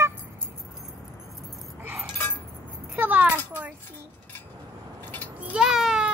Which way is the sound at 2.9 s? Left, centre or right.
Right.